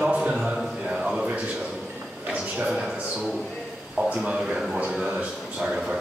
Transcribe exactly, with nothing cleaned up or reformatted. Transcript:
Laufenden halten. Ja, aber wirklich, also, also Stefan hat das so optimal geantwortet, ne? Ich sage einfach.